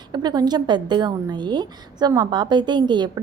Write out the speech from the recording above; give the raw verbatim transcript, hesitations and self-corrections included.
ఇప్పుడు కొంచెం పెద్దగా ఉన్నాయి. సో మా పాప అయితే ఇంకా ఎప్పుడు.